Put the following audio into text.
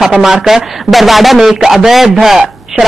छापा मारकर बरवाड़ा में एक अवैध शराब।